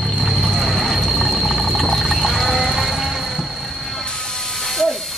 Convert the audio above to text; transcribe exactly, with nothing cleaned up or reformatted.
Oi.